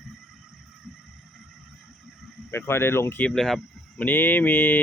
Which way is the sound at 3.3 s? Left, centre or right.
Centre.